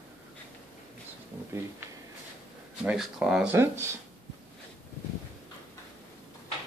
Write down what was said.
This is going to be a nice closet.